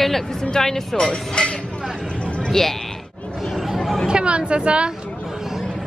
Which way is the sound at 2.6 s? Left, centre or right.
Centre.